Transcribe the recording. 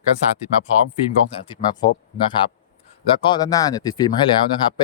กันสาดติดมาพร้อมฟิล์มกรองแสงติดมาครบนะครับ แล้วก็ด้านหน้าเนี่ยติดฟิล์มมาให้แล้วนะครับ